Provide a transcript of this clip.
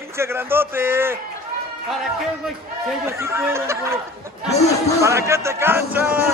Pinche grandote. ¿Para qué, güey? Si ellos sí pueden, güey. ¿Para qué te cansas?